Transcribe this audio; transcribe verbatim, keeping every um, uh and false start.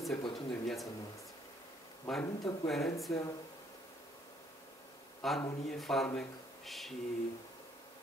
Se pătrunde în viața noastră. Mai multă coerență, armonie, farmec și